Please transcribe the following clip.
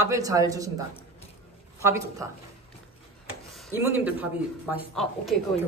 밥을 잘 주신다. 밥이 좋다. 이모님들 밥이 맛있다. 아, 오케이, 그거.